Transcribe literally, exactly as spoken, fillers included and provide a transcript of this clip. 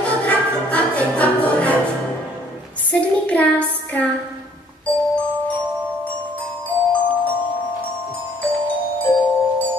To drak a teď poraď. Sedmikráska.